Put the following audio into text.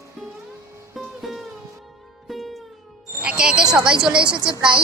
একে একে সবাই চলে এসেছে প্রায়।